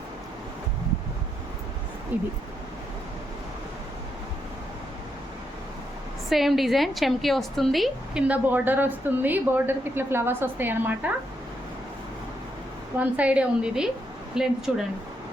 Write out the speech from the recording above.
ఇది same design చెమ్కి వస్తుంది, కింద బార్డర్ వస్తుంది. బార్డర్కి ఇట్లా ఫ్లవర్స్ వస్తాయి అన్నమాట. వన్ సైడే ఉంది ఇది. లెంత్ చూడండి.